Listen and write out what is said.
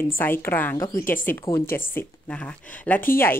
ไซส์กลางก็คือ 70คูณ70 นะคะ และที่ใหญ่